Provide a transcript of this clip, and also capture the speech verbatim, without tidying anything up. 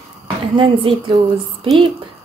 هنا نزيد له الزبيب.